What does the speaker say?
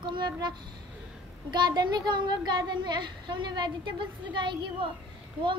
को मैं अपना गार्डन दिखाऊंगा। गार्डन में हमने वेजिटेबल्स लगाएगी, वो।